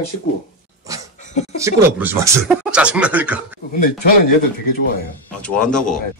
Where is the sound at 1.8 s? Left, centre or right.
Centre.